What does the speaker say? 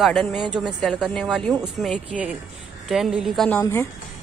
Garden में जो मैं सेल करने वाली हूँ उसमें एक ये रेन लिली का नाम है।